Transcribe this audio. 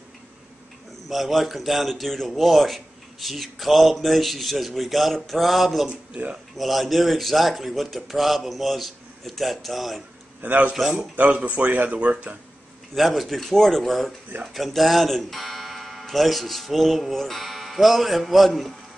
My wife come down to do the wash. She called me. She says, "We got a problem." Yeah. Well, I knew exactly what the problem was at that time. And that was before you had the work done. That was before the work. Yeah. Come down and place was full of water. Well, it wasn't.